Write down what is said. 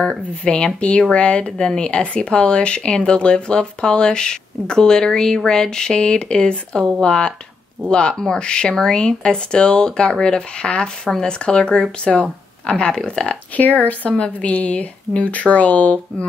Vampy red than the Essie polish, and the LiveLove polish glittery red shade is a lot more shimmery. I still got rid of half from this color group, so I'm happy with that. Here are some of the neutral